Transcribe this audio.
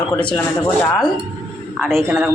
করেছিলাম, দেখো ডাল, আর এইখানে দেখো।